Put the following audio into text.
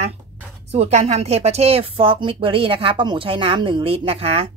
สูตรการทำเทปาเช่ fog mixed berry นะคะป้าหมูใช้น้ำ1 ลิตรนะคะ